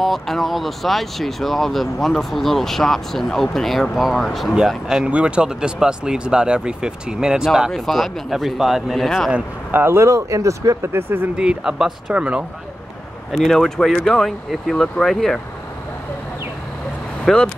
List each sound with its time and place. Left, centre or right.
0.0 s speech: centre
7.7 s speech: centre
9.7 s speech: right
10.8 s speech: right
11.3 s speech: centre
13.4 s speech: centre
17.2 s vehicle: centre